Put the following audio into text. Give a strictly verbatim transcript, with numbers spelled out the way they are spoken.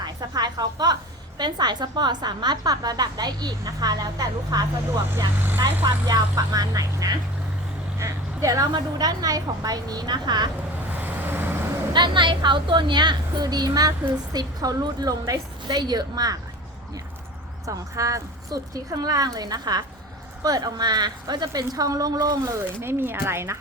ายสะพายเขาก็เป็นสายสปอร์ตสามารถปรับระดับได้อีกนะคะ แล้วแต่ลูกค้าสะดวกอยากได้ความยาวประมาณไหนนะ อ่ะเดี๋ยวเรามาดูด้านในของใบนี้นะคะ ด้านในเขาตัวเนี้ยคือดีมากคือซิปเขารูดลงได้ได้เยอะมากอะเนี่ย สองข้างสุดที่ข้างล่างเลยนะคะ เปิดออกมาก็จะเป็นช่องโล่งๆเลยไม่มีอะไรนะคะ